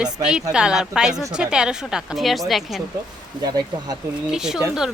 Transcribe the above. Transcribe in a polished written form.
Skit colour, price হচ্ছে 1300 টাকা। Viewers দেখেন ছোট, যারা একটু হাতুড়ি কি নিতে চান। সুন্দর।